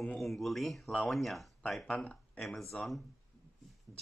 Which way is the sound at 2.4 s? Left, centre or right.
Centre.